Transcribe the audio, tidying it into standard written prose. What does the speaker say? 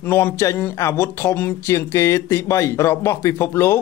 នាំចេញអាវុធធំជាងគេទី3របស់ពិភពលោក។